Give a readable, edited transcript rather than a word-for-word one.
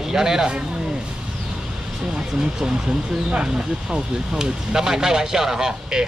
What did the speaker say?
是按呢啦。哇，怎么肿成这样？你是泡水泡了几？咱莫开玩笑啦吼，会。